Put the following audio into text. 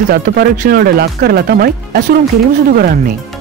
තත්ත්ව පරීක්ෂණ වලට ලක් කරලා තමයි ඇසුරුම් කිරීම සිදු කරන්නේ.